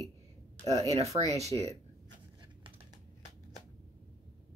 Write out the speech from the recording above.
In a friendship.